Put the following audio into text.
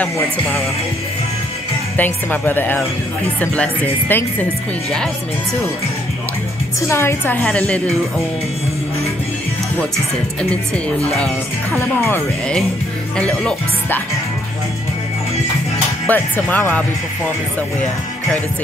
More tomorrow. Thanks to my brother L. Peace and blessings. Thanks to his queen Jasmine too. Tonight I had a little, what is it? A little calamari, a little lobster. But tomorrow I'll be performing somewhere, courtesy.